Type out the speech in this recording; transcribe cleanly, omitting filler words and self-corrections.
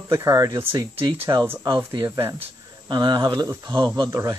The card, you'll see details of the event, and I have a little poem on the right.